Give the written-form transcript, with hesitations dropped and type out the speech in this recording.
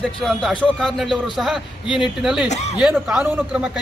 ಅಧ್ಯಕ್ಷರಾದಂಥ ಅಶೋಕ್ ಹಾರ್ನಳ್ಳಿ ಅವರು ಸಹ ಈ ನಿಟ್ಟಿನಲ್ಲಿ ಏನು ಕಾನೂನು ಕ್ರಮ.